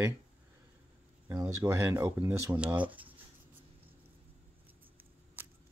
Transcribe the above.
Now let's go ahead and open this one up.